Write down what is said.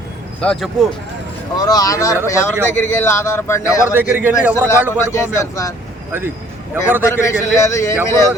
చెప్పు. ఎవరో ఎవరి దగ్గరికి వెళ్ళి ఆధారపడి ఎవరి దగ్గరికి వెళ్ళి ఎవరి కాళ్ళు పట్టుకోము మేము. సార్. అది ఎవరి దగ్గరికి వెళ్ళి లేదు, ఏమీ లేదు.